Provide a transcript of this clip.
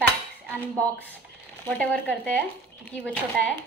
Unbox whatever करते हैं क्योंकि वो छोटा है।